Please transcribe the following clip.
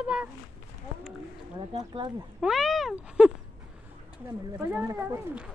Por acá, Claudia. Wow.